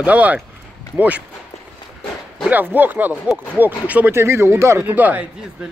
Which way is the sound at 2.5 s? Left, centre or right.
Right.